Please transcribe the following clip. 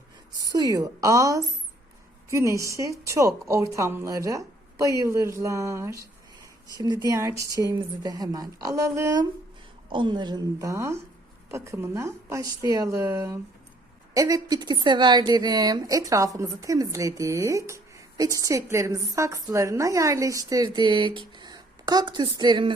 Suyu az, güneşi çok ortamlara bayılırlar. Şimdi diğer çiçeğimizi de hemen alalım. Onların da bakımına başlayalım. Evet bitki severlerim, etrafımızı temizledik ve çiçeklerimizi saksılarına yerleştirdik. Kaktüslerimiz